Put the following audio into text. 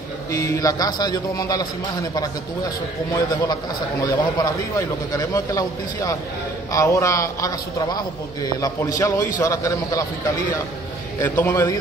Y la casa, yo te voy a mandar las imágenes para que tú veas cómo él dejó la casa, con lo de abajo para arriba, y lo que queremos es que la justicia ahora haga su trabajo, porque la policía lo hizo, ahora queremos que la fiscalía tome medidas.